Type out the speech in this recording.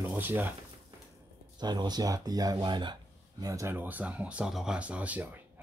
楼下，在楼下 DIY 了，没有在楼上哦，扫头卡扫小。